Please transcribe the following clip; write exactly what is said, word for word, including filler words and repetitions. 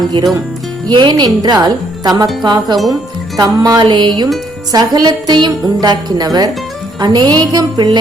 காண்கிறோம். ஏனென்றால் தமக்காகவும் தம்மாலேயும் சகலத்தையும் உண்டாக்கினவர் அநேகம் பிள்ளை.